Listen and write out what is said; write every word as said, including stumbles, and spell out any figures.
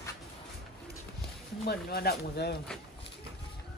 Mình hoạt động rồi.